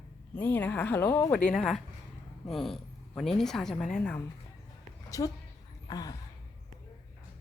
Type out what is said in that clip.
นี่นะคะฮัลโหลสวัสดีนะคะ นี่ วันนี้นิชาจะมาแนะนำ ชุด